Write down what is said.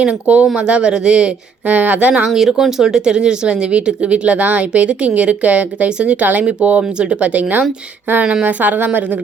எனக்கு கோவமாக தான் வருது. அதான் நாங்கள் இருக்கோம்னு சொல்லிட்டு தெரிஞ்சிருச்சுல இந்த வீட்டில் தான், இப்போ எதுக்கு இங்கே இருக்க, தயவு செஞ்சு கிளம்பி போ அப்படின்னு சொல்லிட்டு பார்த்தீங்கன்னா நம்ம சாரதாம்மா இருந்துக்கிட்டு.